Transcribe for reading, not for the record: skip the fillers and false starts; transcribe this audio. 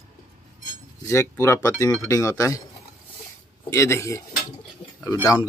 Jack पूरा पत्ती में फिटिंग होता है। ये देखिए अभी डाउन।